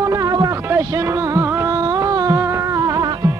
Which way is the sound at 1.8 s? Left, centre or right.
Right.